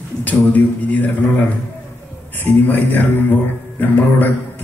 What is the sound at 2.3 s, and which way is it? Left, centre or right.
A man's voice, left.